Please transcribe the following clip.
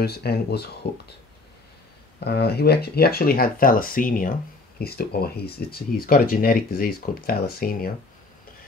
And was hooked. He actually had thalassemia. He's got a genetic disease called thalassemia.